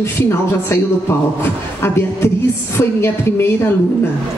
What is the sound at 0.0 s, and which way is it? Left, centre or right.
A woman's voice, left.